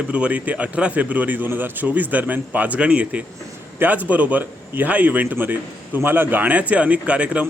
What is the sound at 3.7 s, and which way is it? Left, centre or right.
A man's voice, right.